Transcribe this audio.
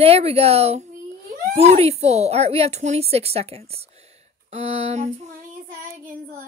There we go. Bootyful. All right, we have 26 seconds. 20 seconds left.